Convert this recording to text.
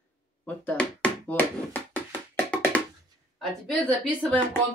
Вот так. Вот. А теперь записываем.